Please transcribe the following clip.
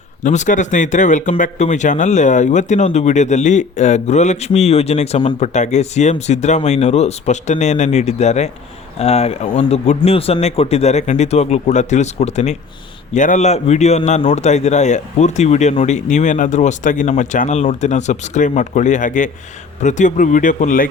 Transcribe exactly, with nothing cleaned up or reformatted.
ನಮಸ್ಕಾರ ಸ್ನೇಹಿತರೆ, welcome back to my channel. ಇವತ್ತಿನ ಒಂದು ವಿಡಿಯೋದಲ್ಲಿ ಆ, ಗೃಹಲಕ್ಷ್ಮಿ ಯೋಜನೆಗೆ ಸಂಬಂಧಪಟ್ಟ ಹಾಗೆ ಸಿ ಎಂ ಸಿದ್ದರಾಮಯ್ಯನವರು ಸ್ಪಷ್ಟನೆಯನ್ನು ನೀಡಿದ್ದಾರೆ. ಆ, ಒಂದು ಗುಡ್ ನ್ಯೂಸನ್ನೇ ಕೊಟ್ಟಿದ್ದಾರೆ. ಖಂಡಿತವಾಗ್ಲೂ ಕೂಡ ತಿಳಿಸ್ಕೊಡ್ತೀನಿ. ಯಾರೆಲ್ಲ ವಿಡಿಯೋನ ನೋಡ್ತಾ ಇದ್ದೀರಾ, ಯ- ಪೂರ್ತಿ ವಿಡಿಯೋ ನೋಡಿ. ನೀವೇನಾದರೂ ಹೊಸದಾಗಿ ನಮ್ಮ ಚಾನಲ್ ನೋಡ್ತೀರಾ, ಸಬ್ಸ್ಕ್ರೈಬ್ ಮಾಡ್ಕೊಳ್ಳಿ. ಹಾಗೆ ಪ್ರತಿಯೊಬ್ಬರು ವಿಡಿಯೋಕ್ಕೊಂದು ಲೈಕ್.